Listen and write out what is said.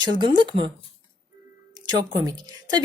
Çılgınlık mı? Çok komik. Tabii.